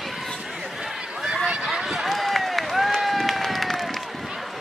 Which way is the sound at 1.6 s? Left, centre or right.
Centre.